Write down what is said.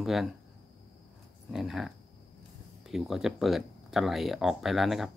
เพื่อน เนี่ยนะฮะ ผิวก็จะเปิดกระไหลออกไปแล้วนะครับ